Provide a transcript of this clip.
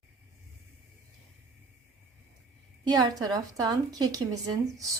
Diğer taraftan kekimizin